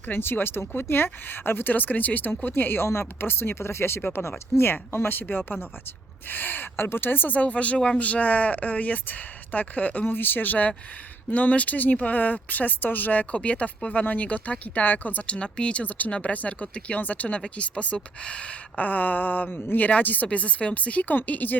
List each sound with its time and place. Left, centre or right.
0.1 s speech: left; by 18.9 s centre
18.9 s speech: left